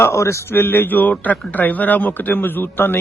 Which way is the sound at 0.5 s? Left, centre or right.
Left.